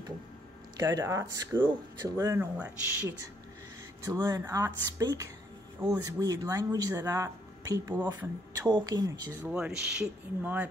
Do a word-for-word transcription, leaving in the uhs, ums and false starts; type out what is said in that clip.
Go to art school to learn all that shit, to learn art speak, all this weird language that art people often talk in, which is a load of shit in my